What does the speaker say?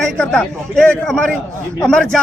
નહીં કરતા. એ અમારી.